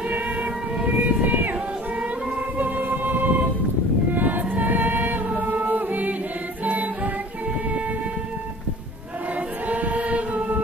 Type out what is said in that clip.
La terre où il était vaincu. La terre.